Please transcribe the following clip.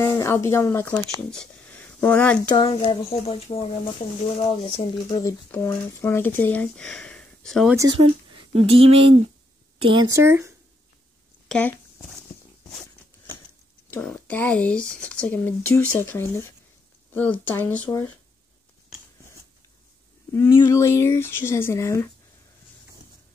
And I'll be done with my collections. Well, not done, I have a whole bunch more, but I'm not going to do it all because it's going to be really boring when I get to the end. So, what's this one? Demon Dancer. Okay. Don't know what that is. It's like a Medusa, kind of. Little dinosaur. Mutilator. Just has an M.